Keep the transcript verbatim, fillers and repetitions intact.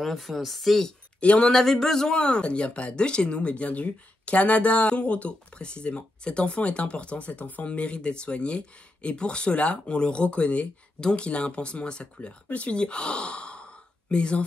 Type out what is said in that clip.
Foncé. Et on en avait besoin. Ça ne vient pas de chez nous, mais bien du Canada. Toronto, précisément. Cet enfant est important, cet enfant mérite d'être soigné. Et pour cela, on le reconnaît. Donc, il a un pansement à sa couleur. Je me suis dit, oh, mes enfants.